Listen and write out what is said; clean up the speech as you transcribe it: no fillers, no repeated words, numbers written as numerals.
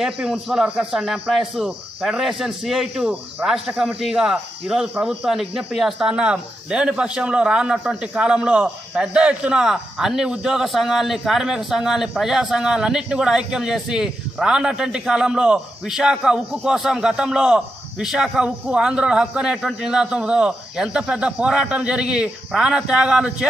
AP municipal workers and employees federation CITU రాష్ట్ర కమిటీగా ఈరోజు ప్రభుత్వాన్ని విజ్ఞప్తి చేస్తున్నాం. లేని పక్షంలో రానున్నటువంటి కాలంలో పెద్ద ఎత్తున అన్ని ఉద్యోగ సంఘాలని, కార్మిక సంఘాలని, ప్రజా సంఘాలను అన్నింటినీ కూడా ఐక్యం చేసి రానున్నటువంటి కాలంలో విశాఖ ఉక్కు కోసం గతంలో విశాఖ ఉక్కు ఆంధ్రుల హక్కు అనేటువంటి నినాదంతో ఎంత పెద్ద పోరాటం జరిగి ప్రాణత్యాగాలు.